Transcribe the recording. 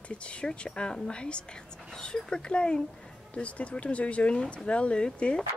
Dit shirtje aan, maar hij is echt super klein. Dus dit wordt hem sowieso niet. Wel leuk dit.